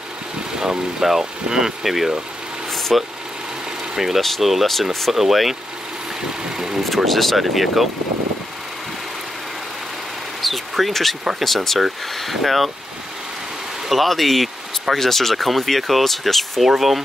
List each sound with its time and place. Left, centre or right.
0.6 s speech: centre
2.7 s vehicle: centre
3.9 s speech: centre
6.5 s vehicle: centre
7.1 s speech: centre
10.4 s a sound: centre
10.9 s speech: centre
13.8 s speech: centre
16.6 s speech: centre